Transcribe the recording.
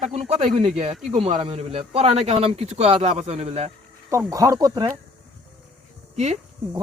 কোনো কথাই কই নাকি? কি কমু আর আমি বলে পড়া নাকি এখন আমি কিছু কয়া লাভ আছে বলে। তোর ঘর কোথায়? কি?